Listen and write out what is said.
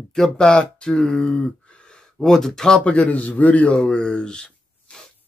Get back to what the topic of this video is.